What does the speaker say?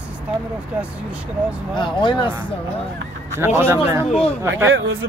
Тонировка siz yurishga roziman. Ha, oynasiz ham, ha. Shunaqa odamlar. Aka, o'zi.